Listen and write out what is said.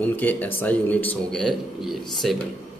उनके SI units हो गए ये 7।